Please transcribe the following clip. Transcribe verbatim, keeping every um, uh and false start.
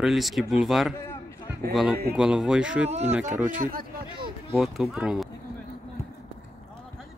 Рыльский бульвар угловой шуд. Ина, короче, бо туп ромад.